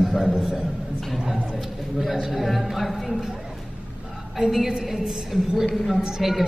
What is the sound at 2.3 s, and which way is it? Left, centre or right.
Speech, centre.